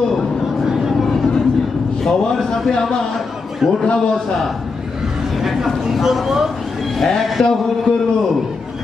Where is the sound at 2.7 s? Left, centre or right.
Centre.